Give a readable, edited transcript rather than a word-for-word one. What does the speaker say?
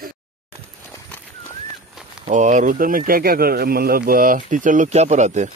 और उधर में क्या क्या कर, मतलब टीचर लोग क्या पढ़ाते हैं?